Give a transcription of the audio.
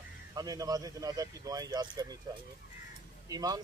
हमें नमाज जनाजा की दुआएं याद करनी चाहिए। ईमान।